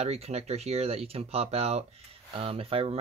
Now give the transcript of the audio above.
Battery connector here that you can pop out. If I remember.